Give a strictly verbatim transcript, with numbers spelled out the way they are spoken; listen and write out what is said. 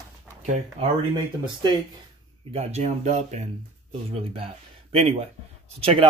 Okay, I already made the mistake. It got jammed up and it was really bad. But anyway, so check it out.